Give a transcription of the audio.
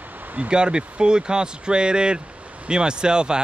You gotta be fully concentrated. Me, myself, I